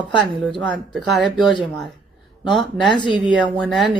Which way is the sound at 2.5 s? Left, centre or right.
Centre.